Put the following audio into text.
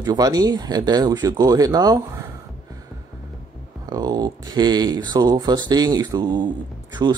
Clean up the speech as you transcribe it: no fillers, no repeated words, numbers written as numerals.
Giovanni, and then we should go ahead now. Okay, so first thing is to choose